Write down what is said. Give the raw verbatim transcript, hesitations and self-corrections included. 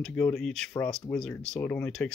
To go to each Frost Wizard, so it only takes